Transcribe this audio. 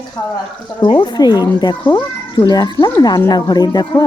তো ফ্রেন্ড দেখো চলে আসলাম রান্নাঘরে। দেখো।